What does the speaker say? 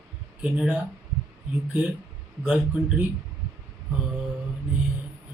Canada, UK, Gulf country અને.